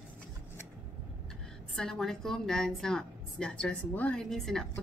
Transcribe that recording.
Assalamualaikum dan selamat sejahtera semua. Hari ini saya nak